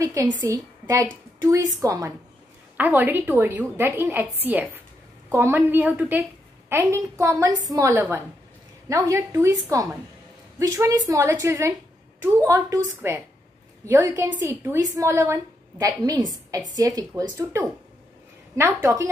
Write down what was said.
We can see that 2 is common. I have already told you that in HCF, common we have to take and in common smaller one. Now here 2 is common. Which one is smaller, children? 2 or 2 square? Here you can see 2 is smaller one. That means HCF equals to 2. Now talking